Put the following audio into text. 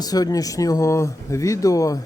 Сьогоднішнього відео.